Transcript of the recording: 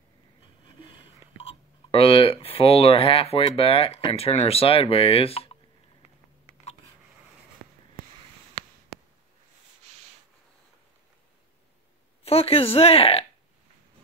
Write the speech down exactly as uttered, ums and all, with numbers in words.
Or the fold her halfway back and turn her sideways. Fuck is that?